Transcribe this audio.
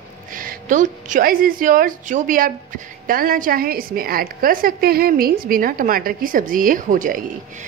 तो choice is yours, जो भी आप डालना चाहें इसमें ऐड कर सकते हैं। मीन्स बिना टमाटर की सब्ज़ी ये हो जाएगी।